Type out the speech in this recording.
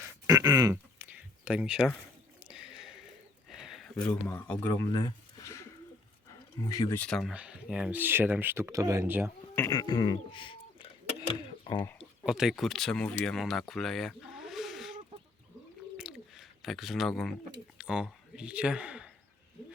Tak, misia? Brzuch ma ogromny. Musi być tam, nie wiem, z 7 sztuk to będzie. O tej kurce mówiłem, ona kuleje. Tak z nogą. O, widzicie?